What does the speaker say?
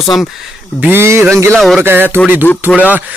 मौसम भी रंगीला हो रखा है, थोड़ी धूप थोड़ा।